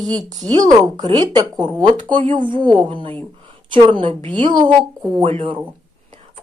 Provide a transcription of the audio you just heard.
Її тіло вкрите короткою вовною чорно-білого кольору.